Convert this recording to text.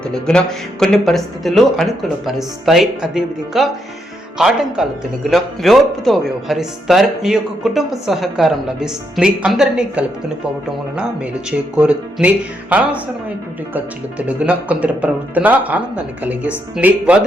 తొలగున. కొన్ని పరిస్థితులు అనుకూలపరుస్తాయి. అదేవిధంగా ఆటంకాలు తొలగున. ఓర్పుతో వ్యవహరిస్తారు. మీ యొక్క కుటుంబ సహకారం లభిస్తుంది. అందరినీ కలుపుకుని పోవటం వలన మేలు చేకూరుతుంది. అనవసరమైనటువంటి ఖర్చులు తొలగున. కొందరి ప్రవర్తన ఆనందాన్ని కలిగిస్తుంది.